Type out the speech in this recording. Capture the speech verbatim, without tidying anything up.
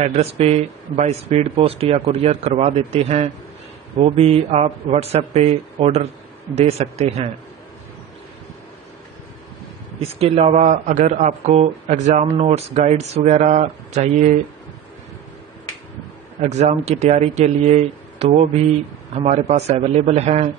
Address पे by speed post या courier करवा देते हैं, वो भी आप व्हाट्सएप पे ऑर्डर दे सकते हैं। इसके अलावा अगर आपको exam notes, guides वगैरह चाहिए एग्ज़ाम की तैयारी के लिए तो वो भी हमारे पास अवेलेबल हैं।